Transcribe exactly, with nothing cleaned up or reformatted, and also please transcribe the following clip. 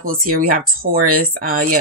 Here we have Taurus. Uh, yeah.